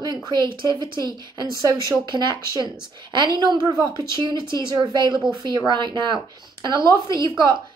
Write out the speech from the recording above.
Creativity and social connections. Any number of opportunities are available for you right now. And I love that you've got